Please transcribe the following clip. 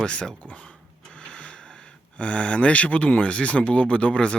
Веселку. Ну, я ще подумаю, звісно, було би добре.